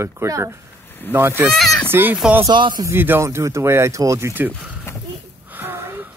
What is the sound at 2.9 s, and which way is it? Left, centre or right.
Speech, right.